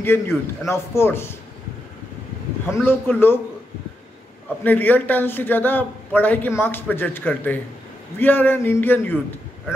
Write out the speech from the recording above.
Indian youth and of course हम लोग को लोग अपने रियल टैलेंट से ज़्यादा पढ़ाई के मार्क्स पर जज करते हैं। We are an Indian youth and.